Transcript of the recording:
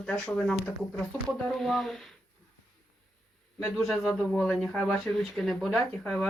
Те, що ви нам таку красу подарували. Ми дуже задоволені. Хай ваші ручки не болять і хай